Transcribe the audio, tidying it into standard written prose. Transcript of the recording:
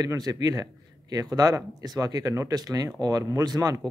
फिर भी उनसे अपील है कि खुदारा इस वाक़े का नोटिस लें और मुलज़मान को।